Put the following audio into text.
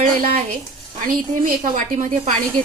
आहे आणि इथे मी एका वाटीमध्ये पाणी घेतलं.